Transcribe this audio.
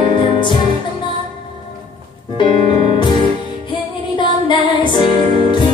첫 만남 흐리던 날씨.